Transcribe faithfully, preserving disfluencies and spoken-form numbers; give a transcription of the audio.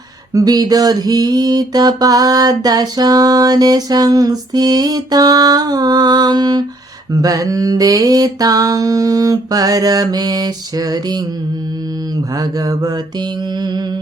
বিদধীতপাদাসনে সংস্থিতাं বন্দে তাং পরমেশ্বরীং ভগবতীং।